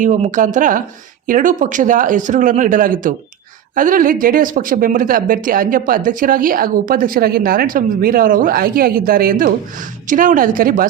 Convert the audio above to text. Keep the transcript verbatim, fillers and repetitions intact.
ಮುಖಾಂತರ ಎರಡೂ ಪಕ್ಷದ ಹೆಸರುಗಳನ್ನು ಇಡಲಾಗಿತ್ತು. ಅದರಲ್ಲಿ ಜೆಡಿಎಸ್ ಪಕ್ಷ ಬೆಂಬಲಿತ ಅಭ್ಯರ್ಥಿ ಅಂಜಪ್ಪ ಅಧ್ಯಕ್ಷರಾಗಿ ಹಾಗೂ ಉಪಾಧ್ಯಕ್ಷರಾಗಿ ನಾರಾಯಣಸ್ವಾಮಿ ಮೀರಾರವರು ಆಯ್ಕೆಯಾಗಿದ್ದಾರೆ ಎಂದು ಚುನಾವಣಾಧಿಕಾರಿ.